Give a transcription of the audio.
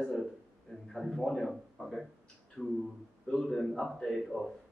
Desert in California to build an update of